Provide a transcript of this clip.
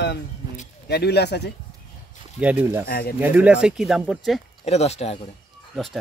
গ্যাডুলাস আছে। গ্যাডুলাস, হ্যাঁ, গ্যাডুলাসে কি দাম পড়ছে? এটা 10 টাকা করে। 10 টাকা।